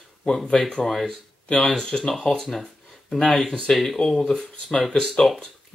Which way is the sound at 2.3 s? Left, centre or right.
Centre.